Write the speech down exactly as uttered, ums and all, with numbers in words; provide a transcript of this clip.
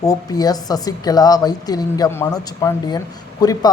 O. P. S., Sasikala, Vaithilingam, Manoj Pandian. குறிப்பாக.